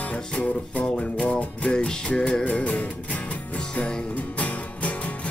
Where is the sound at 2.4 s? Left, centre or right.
Left.